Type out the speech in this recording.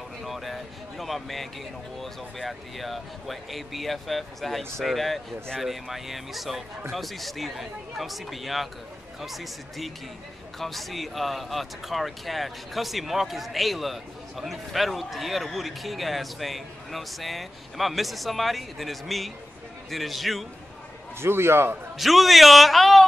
And all that. You know my man getting awards over at the ABFF, is that how you say that? Yes, down there in Miami. So come see Steven, come see Bianca, come see Siddiqui, come see Takara Cash, come see Marcus Naylor of New Federal Theater, Woody King ass fame. You know what I'm saying? Am I missing somebody? Then it's me. Then it's you. Juilliard. Juilliard. Oh!